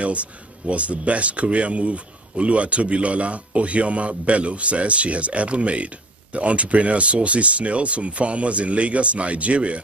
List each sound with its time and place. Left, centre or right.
0.0 s speech: right